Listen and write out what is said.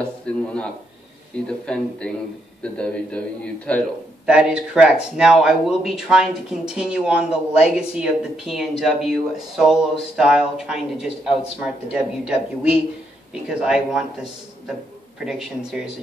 Justin will not be defending the WWE title. That is correct. Now, I will be trying to continue on the legacy of the PNW solo style, trying to just outsmart the WWE, because I want the prediction series to